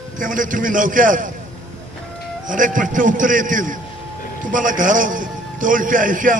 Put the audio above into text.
त्यामध्ये तुम्ही नौक्यात अनेक प्रश्न उत्तरे येतील तुम्हाला. घारव 280.